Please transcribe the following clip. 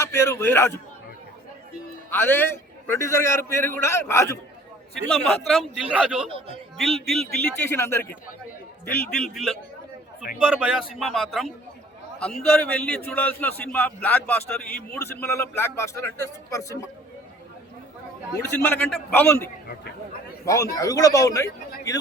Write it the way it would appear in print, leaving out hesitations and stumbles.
పేరు వైరాజు, అదే ప్రొడ్యూసర్ గారి పేరు కూడా రాజు. సినిమా మాత్రం దిల్ రాజు. దిల్ దిల్ దిల్ ఇచ్చేసిన అందరికి. దిల్ దిల్ దిల్ సూపర్ భయ. సినిమా మాత్రం అందరు వెళ్ళి చూడాల్సిన cinema, black buster. ఈ మూడు సినిమాలలో బ్లాక్ బాస్టర్ అంటే సూపర్ సినిమా. మూడు సినిమాల కంటే బాగుంది, బాగుంది. అవి కూడా బాగున్నాయి. ఇది.